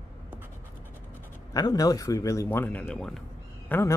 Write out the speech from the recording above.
I don't know if we really want another one. I don't know.